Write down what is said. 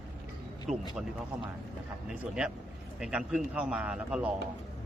กลุ่มคนที่เขาเข้ามานะครับ ในส่วนนี้เป็นการพึ่งเข้ามาแล้วก็รอ